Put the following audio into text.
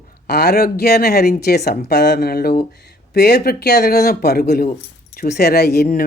ఆరోగ్యాన్ని హరించే సంపాదనలు, పేరు ప్రఖ్యాతుల కోసం పరుగులు. చూసారా ఎన్ని.